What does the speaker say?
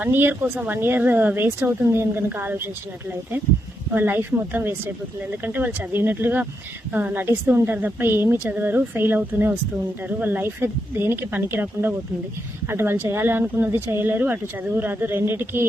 1 year కోసం 1 year waste అవుతుంది అని కనుక ఆలోచించినట్లయితే వాళ్ళ లైఫ్ మొత్తం వేస్ట్ అయిపోతుంది. ఎందుకంటే వాళ్ళు చదివినట్లుగా నటిస్తూ ఉంటారు తప్ప ఏమీ చదవరు, ఫెయిల్ అవుతూనే వస్తూ ఉంటారు. వాళ్ళ లైఫ్ దేనికి పనికి రాకుండా పోతుంది. అటు వాళ్ళు చేయాలి అనుకున్నది చేయలేరు, అటు చదువు రాదు, రెండింటికి.